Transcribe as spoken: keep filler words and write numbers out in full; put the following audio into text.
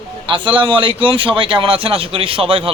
আসসালামু আলাইকুম, সবাই কেমন আছেন? আশা করি সবাই ভালো।